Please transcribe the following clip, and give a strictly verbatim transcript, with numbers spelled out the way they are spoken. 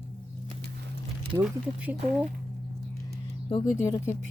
여기도 피고 여기도 이렇게.